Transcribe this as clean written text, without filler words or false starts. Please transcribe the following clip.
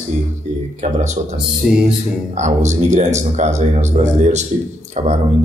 Que abraçou também. Sim, sim. Os imigrantes, no caso, aí, né, os brasileiros que acabaram indo.